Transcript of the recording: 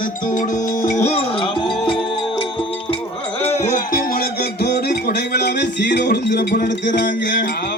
கொட்டு முழக்கத்தோடு கொடை விழாவை சீரோடும் சிறப்பு நடத்துறாங்க.